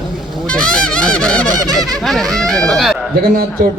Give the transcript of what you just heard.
Jagannath Chowta.